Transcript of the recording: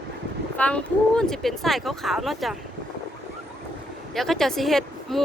ฝั่งพู้นสิเป็นทรายขาวๆเนาะจ้ะ เดี๋ยวเขาเจ้าสิเฮ็ดหมู่